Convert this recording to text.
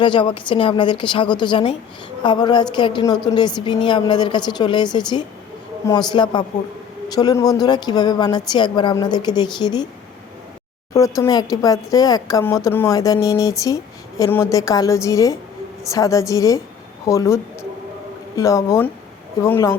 জবা কিচেনে আপনাদেরকে স্বাগত জানাই। আবারও আজকে একটি নতুন রেসিপি নিয়ে আপনাদের কাছে চলে এসেছি, মশলা পাঁপড়। চলুন বন্ধুরা, কিভাবে বানাচ্ছি একবার আপনাদেরকে দেখিয়ে দিই। প্রথমে একটি পাত্রে 1 কাপ মতন ময়দা নিয়ে নিয়েছি। এর মধ্যে কালো জিরে, সাদা জিরে, হলুদ, লবণ এবং লঙ্কা।